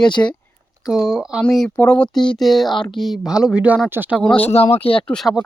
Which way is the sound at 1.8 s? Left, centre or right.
Left.